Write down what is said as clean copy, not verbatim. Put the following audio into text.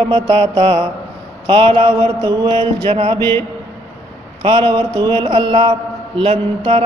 متا تا. قال ورته ویل جناب، قال ورته ویل الله، لن.